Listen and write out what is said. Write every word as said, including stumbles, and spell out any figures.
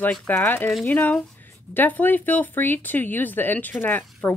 Like that. And you know, definitely feel free to use the internet for